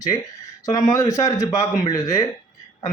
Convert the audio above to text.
So நம்ம வந்து விசாரித்து பார்க்கும் பொழுது.